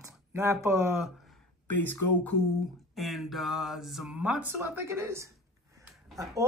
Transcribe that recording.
Nappa, Base Goku, and Zamasu, I think it is. I